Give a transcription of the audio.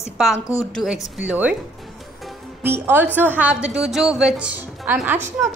Cipanku to explore. We also have the dojo, which I'm actually not